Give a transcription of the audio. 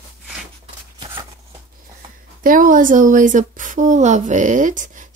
There was always a pool of it.